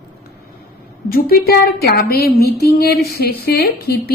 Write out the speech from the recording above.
Jupiter ক্লাবে মিটিংয়ের শেষে ক্ষিতি।